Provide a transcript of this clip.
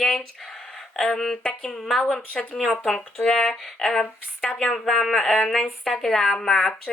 Takim małym przedmiotom, które wstawiam Wam na Instagrama, czy